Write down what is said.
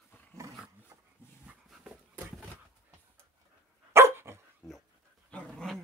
No.